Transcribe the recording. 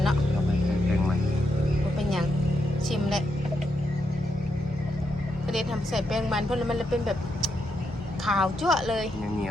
เนาะ เราไปใส่แป้งมัน บ่เป็นหยัง ชิมแหละ ก็เลยทำใส่แป้งมัน เพราะมันเลยเป็นแบบขาวจั๊วะเลย เหนี